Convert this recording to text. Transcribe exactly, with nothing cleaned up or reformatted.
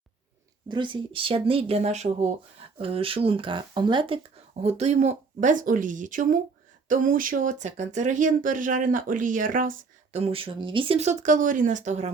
Друзі, щадний для нашого шлунка омлетик готуємо без олії. Чому? Тому що це канцероген, пережарена олія, раз, тому що в ній вісімсот калорій на сто грам.